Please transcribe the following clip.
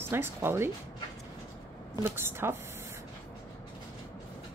It's nice quality. Looks tough.